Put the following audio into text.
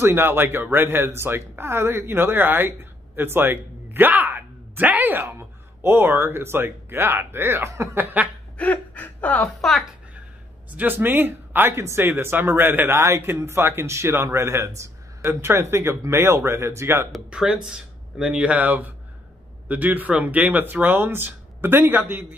Not like a redhead's like, ah, they, you know, they're all right. It's like, God damn! Or it's like, God damn. Oh, fuck. It's just me? I can say this. I'm a redhead. I can fucking shit on redheads. I'm trying to think of male redheads. You got the Prince, and then you have the dude from Game of Thrones. But then you got the,